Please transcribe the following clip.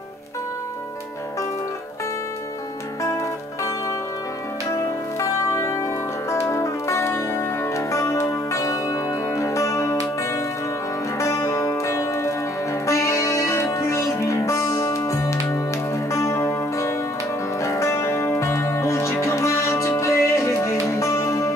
Dear Prudence, won't you come out to play?